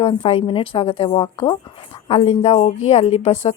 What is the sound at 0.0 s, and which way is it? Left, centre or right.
A woman's voice, left.